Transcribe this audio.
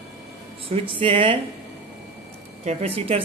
Switch से है, capacitor.